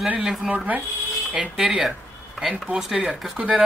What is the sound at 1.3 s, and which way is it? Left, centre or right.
Speech, right.